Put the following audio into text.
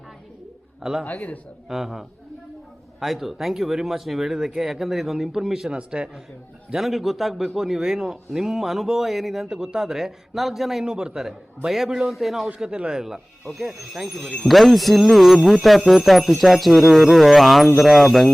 ಅಲ್ಲ? ಆಗಿದೆ ಸರ್. ಹಾಂ, ಆಯಿತು. Thank you very much ನೀವು ಹೇಳಿದ್ದಕ್ಕೆ. ಯಾಕಂದರೆ ಇದೊಂದು ಇನ್ಫಾರ್ಮೇಷನ್ ಅಷ್ಟೇ, ಜನಗಳಿಗೆ ಗೊತ್ತಾಗಬೇಕು. ನೀವೇನು ನಿಮ್ಮ ಅನುಭವ ಏನಿದೆ ಅಂತ ಗೊತ್ತಾದರೆ ನಾಲ್ಕು ಜನ ಇನ್ನೂ ಬರ್ತಾರೆ. ಭಯ ಬೀಳುವಂತ ಏನೋ ಅವಶ್ಯಕತೆ ಇಲ್ಲ. Okay, thank you very much. Guys, ಇಲ್ಲಿ ಭೂತ ಪ್ರೇತ ಪಿಶಾಚಿ ಇರುವವರು ಆಂಧ್ರ.